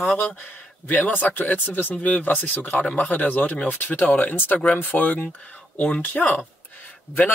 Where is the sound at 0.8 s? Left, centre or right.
Left.